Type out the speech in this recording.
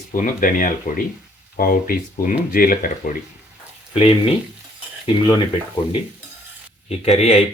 Spoon ధనియాల పొడి, పావు టీ స్పూను జీలకర్ర పొడి. ఫ్లేమ్ని సిమ్లోనే పెట్టుకోండి. ఈ కర్రీ.